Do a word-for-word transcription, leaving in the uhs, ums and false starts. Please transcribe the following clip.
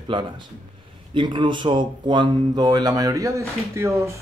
Planas. Incluso cuando en la mayoría de sitios.